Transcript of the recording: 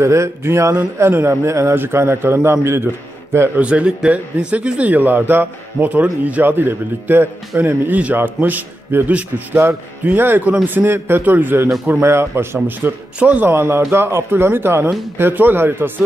Dünyanın en önemli enerji kaynaklarından biridir ve özellikle 1800'lü yıllarda motorun icadı ile birlikte önemi iyice artmış ve dış güçler dünya ekonomisini petrol üzerine kurmaya başlamıştır. Son zamanlarda Abdülhamit Han'ın petrol haritası.